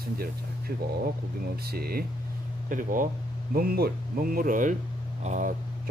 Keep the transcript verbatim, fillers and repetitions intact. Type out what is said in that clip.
선지를 쫙 펴고 구김 없이, 그리고 먹물, 먹물을 어,